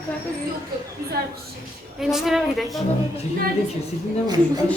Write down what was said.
Yok yok, güzel bir şey. Enişteme mi gidelim? Çekildin kesildin değil mi?